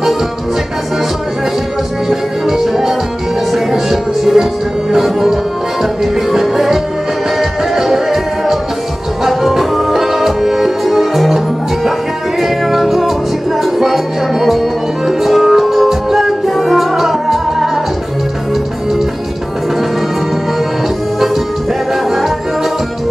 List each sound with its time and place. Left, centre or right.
2.0 s music: centre